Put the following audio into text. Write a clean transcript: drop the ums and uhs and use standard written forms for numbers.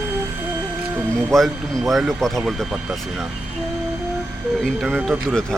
তো mobile two মোবাইলও কথা বলতে পারতাছি না, ইন্টারনেটও দূরে থাক।